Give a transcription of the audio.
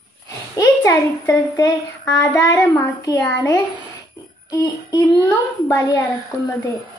ഈ ചരിത്രത്തെ ആധാരമാക്കിയാണ് ഇന്നും ബലിയറക്കുന്നത്.